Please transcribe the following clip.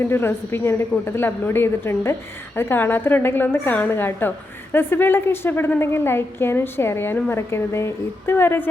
Recipe ഞാൻ എന്റെ കൂട്ടത്തിൽ അപ്ലോഡ് ചെയ്തിട്ടുണ്ട്. അത് കാണാത്തവരുണ്ടെങ്കിൽ ഒന്ന് കാണുക കേട്ടോ. റെസിപ്പികളൊക്കെ ഇഷ്ടപ്പെടുന്നുണ്ടെങ്കിൽ ലൈക്ക് ചെയ്യാനും ഷെയർ ചെയ്യാനും മറക്കരുത്. ഇതുവരെ.